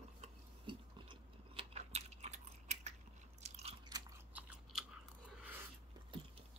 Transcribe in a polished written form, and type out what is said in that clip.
(no speech)